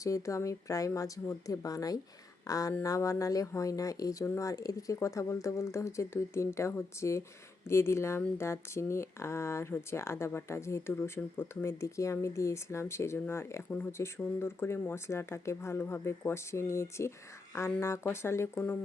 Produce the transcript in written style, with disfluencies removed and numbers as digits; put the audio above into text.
যেহেতু আমি প্রায় মাঝে মধ্যে বানাই, আর না বানালে হয় না এই জন্য। আর এদিকে কথা বলতে বলতে হচ্ছে 2-3টা হচ্ছে দিয়ে দিলাম দারচিনি আর হচ্ছে আদা বাটা, যেহেতু রসুন প্রথমের দিকে আমি দিয়েছিলাম সেজন্য। আর এখন হচ্ছে সুন্দর করে মশলাটাকে ভালোভাবে কষিয়ে নিয়েছি, আর না কষালে কোনো